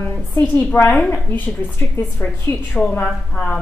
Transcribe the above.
CT brain, you should restrict this for acute trauma.